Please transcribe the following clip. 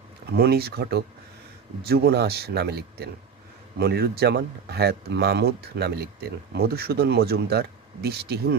মনীষ ঘটক যুবনাশ নামে লিখতেন। মনিরুজ্জামান হায়াত মাহমুদ নামে লিখতেন। মধুসূদন মজুমদার দৃষ্টিহীন।